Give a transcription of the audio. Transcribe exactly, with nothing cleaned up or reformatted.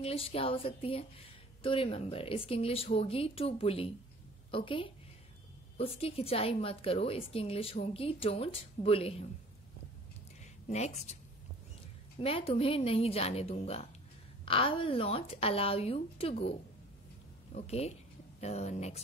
English क्या हो सकती है? तो रिमेंबर, इसकी इंग्लिश होगी to bully. Okay, उसकी खिंचाई मत करो, इसकी इंग्लिश होगी don't bully him. Next, मैं तुम्हें नहीं जाने दूंगा। I will not allow you to go. Okay, next.